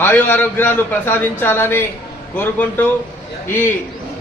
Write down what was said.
ఆయు ఆరోగ్యాలు ప్రసాదించాలని కోరుకుంటూ ఈ.